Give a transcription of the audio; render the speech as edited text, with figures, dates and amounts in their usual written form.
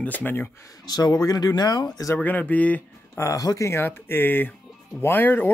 This menu. So what we're going to do now is that we're going to be hooking up a wired or